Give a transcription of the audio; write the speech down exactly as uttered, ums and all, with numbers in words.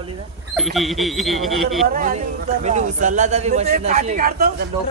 मी उचलला तरी नशीब. लोक.